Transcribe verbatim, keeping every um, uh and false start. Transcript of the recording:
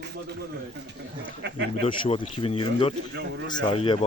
yirmi dört Şubat iki bin yirmi dört Salihli'ye.